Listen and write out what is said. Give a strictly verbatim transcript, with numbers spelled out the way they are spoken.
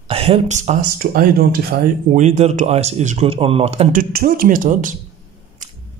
Helps us to identify whether the I C is good or not. And the third method.